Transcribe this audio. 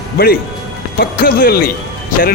ಬಳಿ ಪಕ್ಕದಲ್ಲಿ.